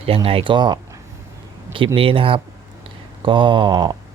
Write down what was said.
ยังไงก็ คลิปนี้นะครับ ก็